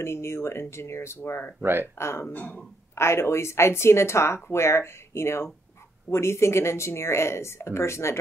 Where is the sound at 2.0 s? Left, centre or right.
Left.